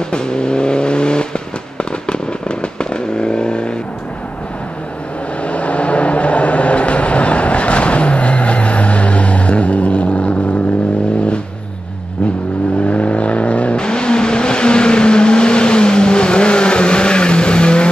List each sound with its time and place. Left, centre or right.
0.1 s vehicle: left
5.4 s vehicle: left
12.8 s vehicle: left